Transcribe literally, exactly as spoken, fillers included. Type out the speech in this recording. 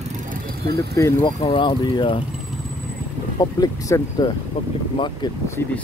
Philippines walk around the, uh, the public center, public market, C D.